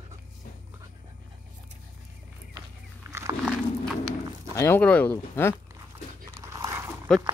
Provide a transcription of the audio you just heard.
અહીંયા શું કરવા આવ્યો તું? હે?